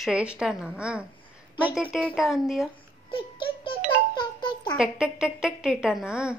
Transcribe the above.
ಶ್ರೇಷ್ಠನಾ? ಮತ್ತೆ ಟೇಟಾ ಅಂದ್ಯಾ? Tech tech tech tech ಟೇಟಾನಾ?